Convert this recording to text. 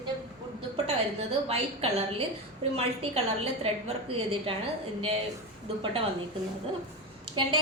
ഇതിന്റെ ദുപ്പട്ട വരുന്നത് വൈറ്റ് കളറിൽ ഒരു മൾട്ടി കളറിൽ ത്രെഡ് വർക്ക് ചെയ്തിട്ടാണ് ഇതിന്റെ ദുപ്പട്ട വന്നിരിക്കുന്നത്. 2.